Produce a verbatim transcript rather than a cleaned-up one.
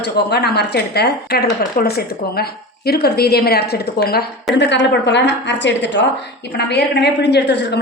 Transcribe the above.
வச்சுக்கோங்க. நம்ம அரைச்சி எடுத்த கடலை பருப்பு உள்ள சேர்த்துக்கோங்க. இருக்கிறது இதே மாதிரி அரைச்சி எடுத்துக்கோங்க. இருந்த கடலை பருப்பெல்லாம் அரைச்சி எடுத்துட்டோம். இப்போ நம்ம ஏற்கனவே பிழிஞ்சு எடுத்து வச்சிருக்கோம்.